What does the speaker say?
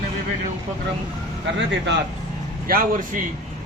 वेगवेगळे उपक्रम करण्यात येतात. यावर्षी.